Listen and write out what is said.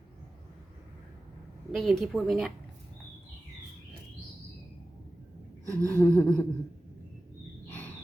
ได้ยินที่พูดไหมเนี่ย